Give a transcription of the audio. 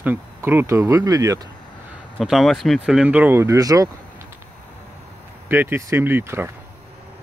Круто выглядит. Но там 8-цилиндровый движок, 5,7 литров.